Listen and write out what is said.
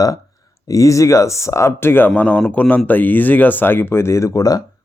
ఈజీగా సాఫ్ట్గా మనం అనుకున్నంత ఈజీగా సాగిపోయేది ఏది కూడా.